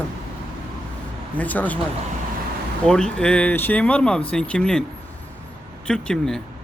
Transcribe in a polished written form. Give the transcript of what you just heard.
Niye çalışmadın? Şeyin var mı abi senin kimliğin? Türk kimliği.